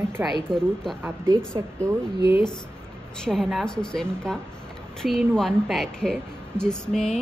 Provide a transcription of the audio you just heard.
Try करूँ। तो आप देख सकते हो ये शहनाज हुसैन का 3 in 1 pack है, जिसमें।